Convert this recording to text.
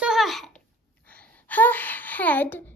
So her head. Her head.